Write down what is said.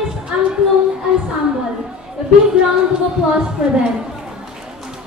Angklung Ensemble. A big round of applause for them.